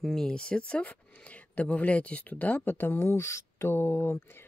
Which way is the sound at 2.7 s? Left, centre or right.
Left.